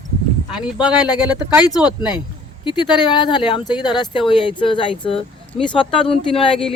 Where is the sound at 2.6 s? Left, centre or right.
Centre.